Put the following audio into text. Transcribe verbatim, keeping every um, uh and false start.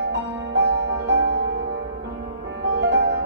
(no speech)